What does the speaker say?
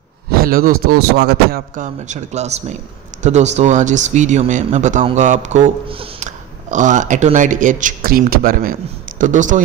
Hello दोस्तों, स्वागत है आपका मेथड क्लास में। तो दोस्तों आज इस वीडियो में मैं बताऊंगा आपको एटोनाइड एच क्रीम के बारे में। तो दोस्तों।